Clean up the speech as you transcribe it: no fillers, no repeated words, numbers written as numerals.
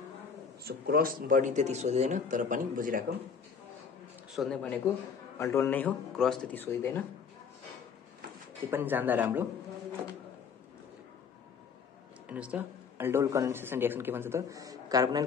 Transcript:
सो cross बढी त्यति सोधिँदैन, तर पनि बुझिराखौँ। सोध्ने भनेको अल्डोल नै हो, क्रस त्यति सोधिँदैन, त्यो पनि जान्दा राम्रो। हेर्नुहोस् त, अल्डोल कन्डेन्सेसन रियाक्सन के भन्छ त? कार्बोनाइल।